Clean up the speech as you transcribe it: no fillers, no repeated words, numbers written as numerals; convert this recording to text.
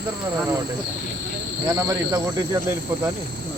అందరు ఉన్నారు అన్నమాట. నేను మరి ఇట్లా కొట్టేసి అట్లా వెళ్ళిపోతాను.